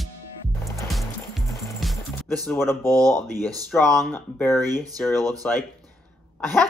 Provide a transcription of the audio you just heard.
This is what a bowl of the Strongberry cereal looks like. I have